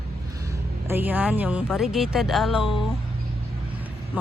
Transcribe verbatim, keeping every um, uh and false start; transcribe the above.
Ayan, yung variegated aloe.